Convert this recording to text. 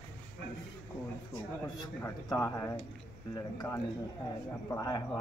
उसको जो कुछ घटता है, लड़का नहीं है या पढ़ाया हुआ।